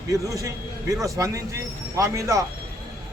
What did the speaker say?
మీరు చూసి మీరు కూడా స్పందించి మా మీద.